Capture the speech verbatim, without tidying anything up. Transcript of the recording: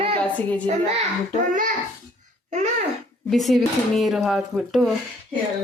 ಗ್ಲಾಸಿಗೆ ಜೀರಿಗೆ ಹಾಕ್ಬಿಟ್ಟು ಬಿಸಿ ಬಿಸಿ ನೀರು ಹಾಕಿಬಿಟ್ಟು.